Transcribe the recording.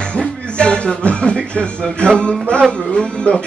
You'd be such a lovely guest, so come to my room. No.